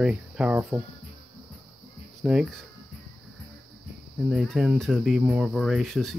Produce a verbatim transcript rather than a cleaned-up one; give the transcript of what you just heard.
Very powerful snakes, and they tend to be more voracious.